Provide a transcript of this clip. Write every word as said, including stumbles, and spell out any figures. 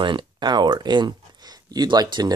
Hour, and you'd like to know.